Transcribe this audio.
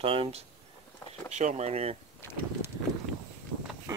Times. Show them right here.